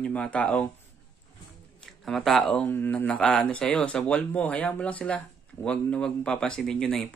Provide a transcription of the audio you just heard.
Yung mga taong nakaano sa'yo, sa wall mo, hayaan mo lang sila. Huwag na huwag mong papansinin yun. Ang